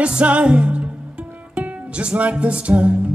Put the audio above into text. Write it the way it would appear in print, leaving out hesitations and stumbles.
Side, just like this time.